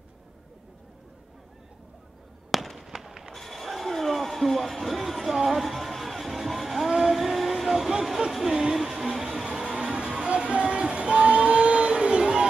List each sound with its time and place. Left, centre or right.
2.5 s fireworks: centre
3.3 s a sound: centre
7.1 s vehicle: centre
8.5 s music: centre
9.7 s music: right
10.1 s a sound: right